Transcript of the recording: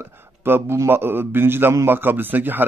Bu birinci lamın makablisindeki.